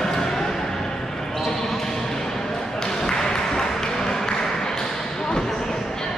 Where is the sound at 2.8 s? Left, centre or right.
Centre.